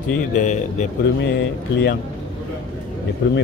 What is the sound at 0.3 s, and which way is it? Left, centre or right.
Speech, left.